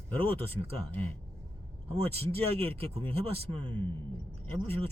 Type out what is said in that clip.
여러분 어떻습니까? 예. 한번 진지하게 이렇게 고민해봤으면 해보시는 거.